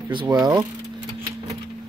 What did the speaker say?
As well.